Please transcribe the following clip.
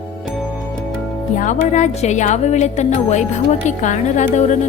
ಯಾವ ರಾಜ್ಯ ಯಾವ ವೇಳೆ ತನ್ನ ವೈಭವಕ್ಕೆ ಕಾರಣರಾದವರನ್ನು